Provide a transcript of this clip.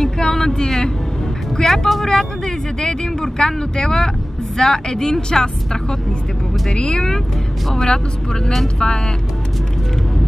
Уникална ти е. Коя е по-вероятно да изяде един буркан нутела за един час? Страхотни сте, благодарим. По-вероятно според мен това е.